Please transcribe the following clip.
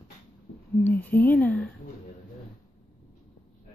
Miss Anna.